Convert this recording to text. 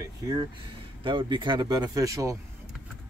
Here, that would be kind of beneficial.